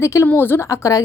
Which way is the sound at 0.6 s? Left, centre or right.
Left.